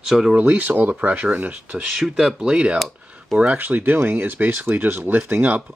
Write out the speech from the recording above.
So to release all the pressure and to shoot that blade out, what we're actually doing is basically just lifting up